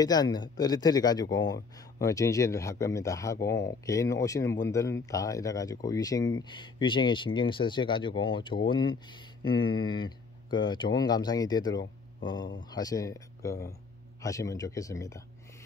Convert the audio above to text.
최대한 떨어뜨려 가지고 전시를 할 겁니다. 하고 개인 오시는 분들은 다 이래 가지고 위생에 신경 쓰셔 가지고 좋은 감상이 되도록 하시면 좋겠습니다.